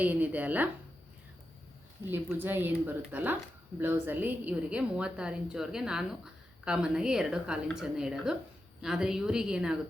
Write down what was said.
ಏನಿದೆ ಅಲ್ಲ, ಇಲ್ಲಿ ಭುಜ ಏನು ಬರುತ್ತಲ್ಲ ಬ್ಲೌಸಲ್ಲಿ, ಇವರಿಗೆ 36 ಇಂಚು ಅವ್ರಿಗೆ ನಾನು ಕಾಮನ್ನಾಗಿ 2.25 ಇಂಚನ್ನು ಇಡೋದು. ಆದರೆ ಇವ್ರಿಗೆ ಏನಾಗುತ್ತೆ?